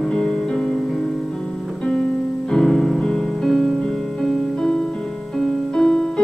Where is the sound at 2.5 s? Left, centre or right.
Centre.